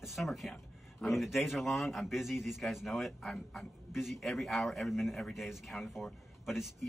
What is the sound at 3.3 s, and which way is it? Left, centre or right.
Speech, centre.